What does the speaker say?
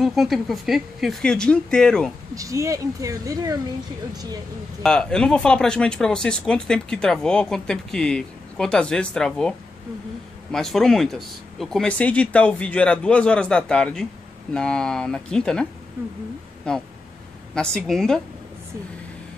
Quanto tempo que eu fiquei? Eu fiquei o dia inteiro. Dia inteiro, literalmente o dia inteiro. Eu não vou falar praticamente pra vocês quanto tempo que travou, quantas vezes travou. Mas foram muitas. Eu comecei a editar o vídeo, era 2 horas da tarde, na quinta, né? Não. Na segunda. Sim.